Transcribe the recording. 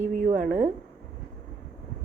View ആണ്.